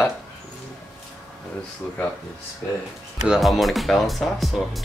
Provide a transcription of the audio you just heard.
I'll just look up the spec for the harmonic balancer so I can